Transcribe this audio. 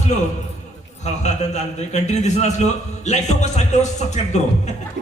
असलो, हो, आता चालतोय, कंटिन्यू दिसत असलो, लाईक करो, सबस्क्राईब करो, सबस्क्राईब करो.